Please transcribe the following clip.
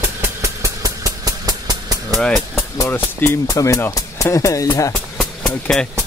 All right, a lot of steam coming off. Yeah, okay.